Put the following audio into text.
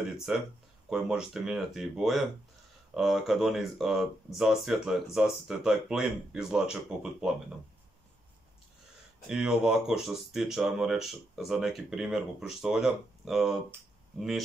Ledice koje možete mijenjati i boje. Kad oni zasvijetle taj plin, izvlače poput plamena. I ovako što se tiče, ajmo reći, za neki primjer pištolja, ništa.